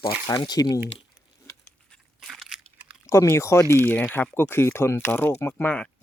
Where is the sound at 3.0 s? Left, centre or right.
Left.